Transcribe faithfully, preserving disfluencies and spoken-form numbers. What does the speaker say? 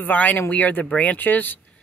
Vine and we are the branches.